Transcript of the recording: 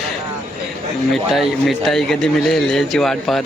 मिठाई मिठाई कधी मिळेल याची वाट पाहत.